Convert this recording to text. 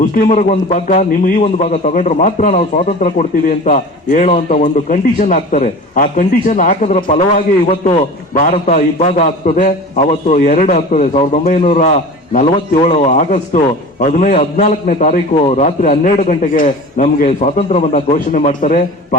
ಮುಸ್ಲಿಮರಿಗೆ ಒಂದು ಭಾಗ, ನಿಮ್ಮ ಈ ಒಂದು ಭಾಗ ತಗೊಂಡ್ರೆ ಮಾತ್ರ ನಾವು ಸ್ವಾತಂತ್ರ್ಯ ಕೊಡ್ತೀವಿ ಅಂತ ಹೇಳುವಂತ ಒಂದು ಕಂಡೀಷನ್ ಹಾಕ್ತಾರೆ. ಆ ಕಂಡೀಷನ್ ಹಾಕಿದ್ರ ಫಲವಾಗಿ ಇವತ್ತು ಭಾರತ ಇಬ್ಬಾಗ ಆಗ್ತದೆ, ಅವತ್ತು ಎರಡು ಆಗ್ತದೆ. 1947 ಆಗಸ್ಟ್ 14ನೇ ತಾರೀಕು ರಾತ್ರಿ 12 ಗಂಟೆಗೆ ನಮಗೆ ಸ್ವಾತಂತ್ರ್ಯವನ್ನ ಘೋಷಣೆ ಮಾಡ್ತಾರೆ.